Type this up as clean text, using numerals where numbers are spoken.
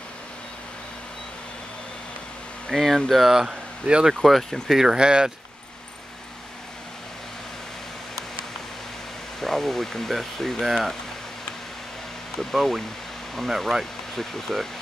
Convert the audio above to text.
And the other question Peter had, probably can best see that, the Boeing on that right 606.